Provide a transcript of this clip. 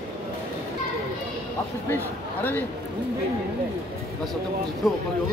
65 para ver. Nasıl da bu.